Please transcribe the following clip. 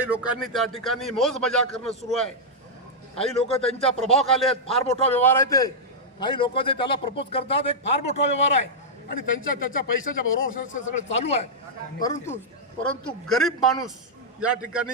लोकांनी त्या ठिकाणी मौज मजा करणं सुरू आहे. काही लोक त्यांच्या प्रभावाखाली आहेत, फार मोठा व्यवहार आहे ते. काही लोक जे त्याला प्रपोज करतात, एक फार मोठा व्यवहार आहे आणि त्यांच्या त्याच्या पैशाच्या भरोश्यावर सगळं चालू आहे. परंतु गरीब माणूस या ठिकाणी.